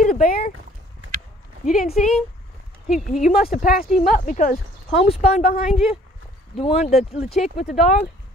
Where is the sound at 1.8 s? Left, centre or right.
Left.